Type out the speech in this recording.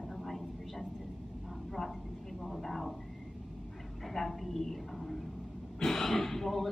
Alliance for Justice brought to the table about the role.